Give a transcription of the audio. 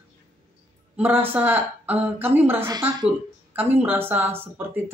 Kami merasa takut, kami merasa seperti.